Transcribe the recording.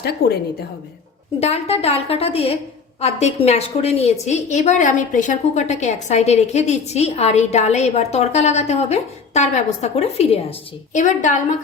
করে নিতে হবে। ডালটা ডাল কাটা দিয়ে অর্ধেক ম্যাশ করে নিয়েছি। এবার আমি প্রেশার কুকারটাকে এক সাইডে রেখে দিচ্ছি, আর এই ডালে এবার তড়কা লাগাতে হবে, তার ব্যবস্থা করে ফিরে আসছি। এবার ডাল।